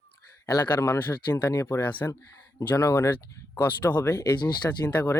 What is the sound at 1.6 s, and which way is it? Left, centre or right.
Speech, left.